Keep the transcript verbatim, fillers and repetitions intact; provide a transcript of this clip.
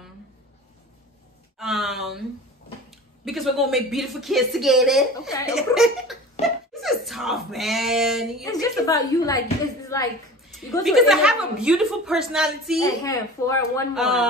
Um, because we're gonna make beautiful kids together. Okay. This is tough, man. It's just about you. Like, it's like you go because I have a beautiful personality. Uh-huh, for one more.